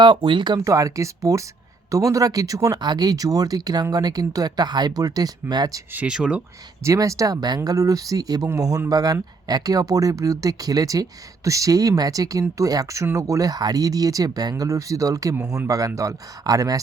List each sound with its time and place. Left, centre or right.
0.0 s speech: right
0.6 s speech: right
2.7 s speech: right
5.9 s speech: centre
6.8 s speech: right
14.5 s speech: right